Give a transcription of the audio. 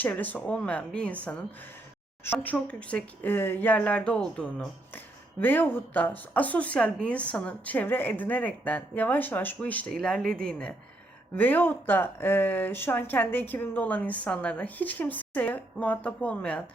çevresi olmayan bir insanın şu an çok yüksek yerlerde olduğunu veyahut da asosyal bir insanın çevre edinerekten yavaş yavaş bu işte ilerlediğini veyahut da şu an kendi ekibimde olan insanlardan hiç kimseye muhatap olmayan.